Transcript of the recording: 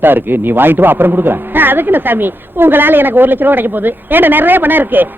இருக்கு, நீ வாங்கிட்டு வா, அப்புறம் கொடுக்குறேன். அதுக்கு என்ன சாமி, உங்களால எனக்கு 1 லட்சம் ரூபாய் கிடைக்க போகுது. ஏன்டா நிறைய பணம் இருக்கு.